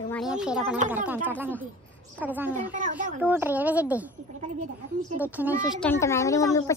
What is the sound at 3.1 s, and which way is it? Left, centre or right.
Speech, centre.